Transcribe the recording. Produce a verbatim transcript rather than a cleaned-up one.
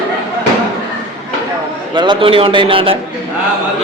വെള്ളത്തുണി കൊണ്ട് എന്നാണ്ട്.